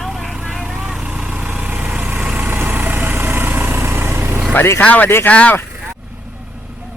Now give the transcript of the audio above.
สวัสดีครับสวัสดีครับ